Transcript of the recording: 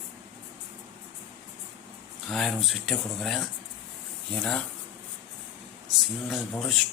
1000 செட்டை கொடுக்குறேன். ஏன்னா சிங்கிள் போர்டு.